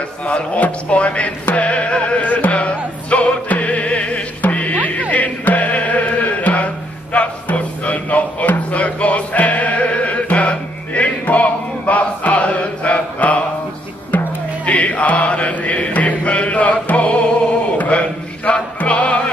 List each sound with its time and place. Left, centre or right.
0.3 s music: left
14.7 s chant: left
16.8 s music: left